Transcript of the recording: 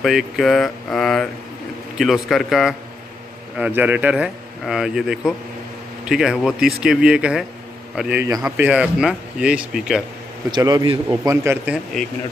एक किर्लोस्कर का जनरेटर है, ये देखो, ठीक है, वो 30 kVA का है। और ये यहाँ पे है अपना ये स्पीकर। तो चलो अभी ओपन करते हैं, एक मिनट।